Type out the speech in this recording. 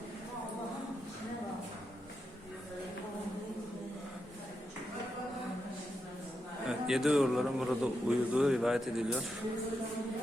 Evet, yedi Uygurların burada uyuduğu rivayet ediliyor.